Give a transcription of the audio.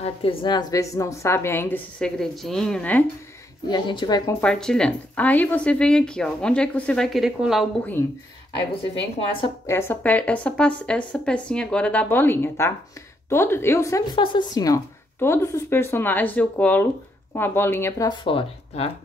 Artesã às vezes não sabe ainda esse segredinho, né? E a gente vai compartilhando. Aí você vem aqui, ó, onde é que você vai querer colar o burrinho? Aí você vem com essa pecinha agora da bolinha, tá? Eu sempre faço assim, ó. Todos os personagens eu colo com a bolinha pra fora, tá?